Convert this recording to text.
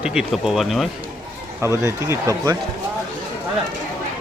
Ticket કપાવવાની હોય. આ બધા ટિકિટ કપાવે.